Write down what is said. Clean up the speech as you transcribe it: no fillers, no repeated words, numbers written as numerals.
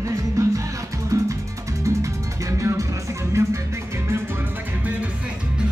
Que me abrace, que me apriete, que me muerda, que me bese.